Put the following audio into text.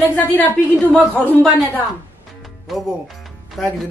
বেলেগ জাতিৰ আপি কিন্তু মই ঘৰ সোমবা নেদাম। অ বৌ, তাইক।